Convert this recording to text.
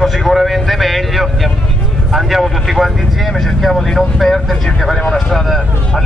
Sicuramente meglio, andiamo tutti quanti insieme, cerchiamo di non perderci perché faremo una strada.